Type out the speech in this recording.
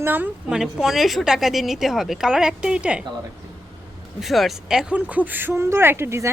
Minimum মানে 1500 টাকা দিয়ে নিতে হবে। কালার একটা এটাই। কালার একটি। ভিউয়ার্স, এখন খুব সুন্দর একটা ডিজাইন।